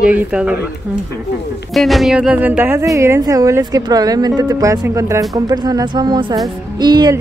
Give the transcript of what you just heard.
Yoguito adoro. Bien amigos, las ventajas de vivir en Seúl es que probablemente te puedas encontrar con personas famosas y el